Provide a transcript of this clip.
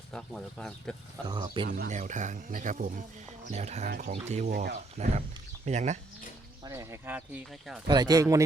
ก็หมดแล้วก่อน ก็เป็นแนวทางนะครับผมแนวทางของเจวอนะครับไม่ยังนะ ไม่ได้ให้ค่าที่เขาเจ้า เท่าไหร่เจ๊งวดนี้